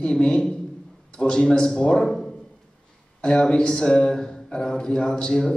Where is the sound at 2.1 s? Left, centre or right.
Centre.